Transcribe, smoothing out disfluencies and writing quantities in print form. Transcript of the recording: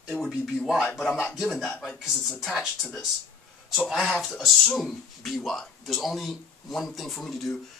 It would be BY, but I'm not given that, right? Because it's attached to this. So I have to assume BY. There's only one thing for me to do.